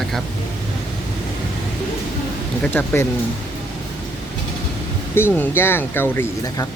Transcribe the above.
นะครับ มันก็จะเป็น ปิ้งย่างเกาหลีนะครับ